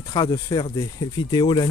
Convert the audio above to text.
De faire des vidéos la